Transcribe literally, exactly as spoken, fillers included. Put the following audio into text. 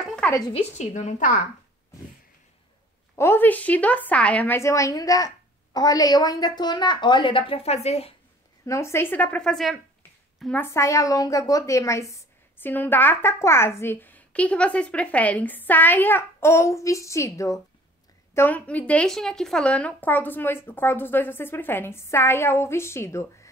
Com cara de vestido, não tá? Ou vestido ou saia, mas eu ainda... Olha, eu ainda tô na... Olha, dá pra fazer... Não sei se dá pra fazer uma saia longa godê, mas se não dá, tá quase. O que que vocês preferem? Saia ou vestido? Então, me deixem aqui falando qual dos, qual dos dois vocês preferem, saia ou vestido.